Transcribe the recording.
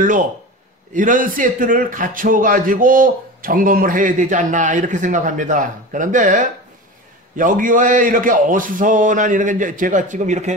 이런 세트를 갖춰가지고 점검을 해야 되지 않나 이렇게 생각합니다. 그런데 여기에 이렇게 어수선한 이렇게 이제 제가 지금 이렇게.